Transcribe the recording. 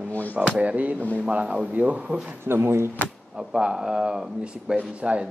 Nemui Pak Ferry, nemui Malang Audio, nemui Music by Design.